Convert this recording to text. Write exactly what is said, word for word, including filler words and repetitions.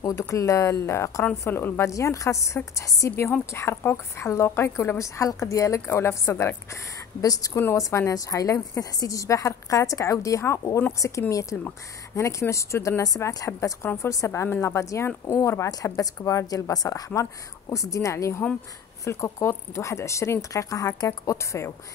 ودوك القرنفل والباديان خاصك تحسي بهم كيحرقوك في حلوقك ولا باش الحلق ديالك اولا في صدرك باش تكون الوصفة ناجحة. الا ما حسيتيش بها حرقاتك عاوديها ونقصي كمية الماء. هنا كيما شفتوا درنا سبعة الحبات قرنفل، سبعة من لاباديان، وربعه الحبات كبار ديال البصل الأحمر، وسدينا عليهم في الكوكوط واحد عشرين دقيقة هكاك وطفيو.